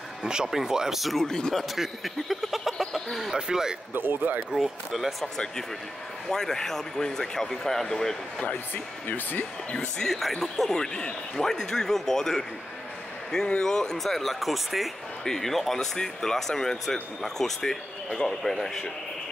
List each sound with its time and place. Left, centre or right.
0.2 s speech: centre
1.2 s speech: centre
1.8 s speech: centre
3.9 s speech: right
4.6 s speech: centre
6.3 s speech: centre
9.0 s speech: left
9.7 s speech: left
10.0 s speech: centre
13.5 s speech: centre
13.9 s speech: centre